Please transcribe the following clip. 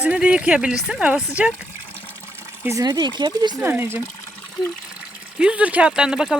Yüzünü de yıkayabilirsin. Hava sıcak. Yüzünü de yıkayabilirsin anneciğim. Yüzdür kağıtlarını bakalım.